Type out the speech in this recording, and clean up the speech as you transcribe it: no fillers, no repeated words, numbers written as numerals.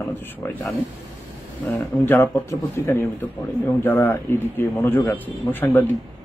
বাংলাদেশের সবাই জানে, এবং যারা পত্রপত্রিকা নিয়মিত পড়ে এবং যারা এইদিকে মনোযোগ আছে এবং সাংবাদিক।